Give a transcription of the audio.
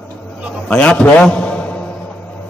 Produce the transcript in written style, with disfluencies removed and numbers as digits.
Anyị apụọ.